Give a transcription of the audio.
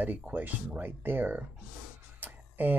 Equation right there.